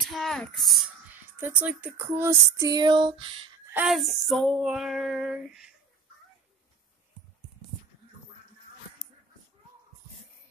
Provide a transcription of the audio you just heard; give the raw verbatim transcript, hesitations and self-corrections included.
tax. That's like the coolest deal ever.